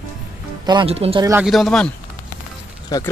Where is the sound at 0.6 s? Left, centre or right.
Centre.